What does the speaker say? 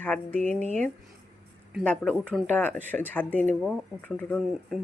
ঝাড় দিয়ে নিয়ে তারপরে উঠোনটা ঝাড় দিয়ে নেবো। উঠোন টুঠোন।